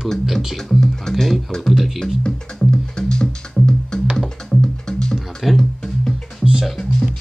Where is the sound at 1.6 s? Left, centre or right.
Centre.